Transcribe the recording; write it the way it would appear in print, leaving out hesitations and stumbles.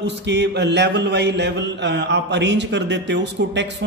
उसके level by level आप arrange कर देते हो, उसको।